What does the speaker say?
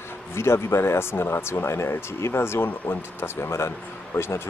Wieder wie bei der ersten Generation eine LTE-Version und das werden wir dann euch natürlich